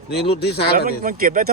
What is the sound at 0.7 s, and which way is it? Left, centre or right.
Speech, right.